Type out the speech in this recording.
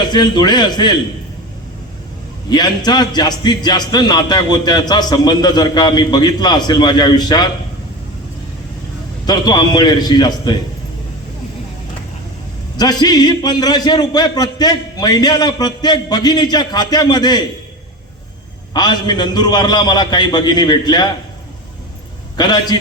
असेल, धुळे असेल, यांचा जास्तीत जास्त नात्यागोत्याचा संबंध जर का मी बघितला असेल माझ्या आयुष्यात, तर तो अंमळनेरशी जास्त आहे. जशी ही 1500 रुपये प्रत्येक महिन्याला प्रत्येक भगिनीच्या खात्यामध्ये, आज मी नंदुरबारला मला काही भगिनी भेटल्या, कदाचित.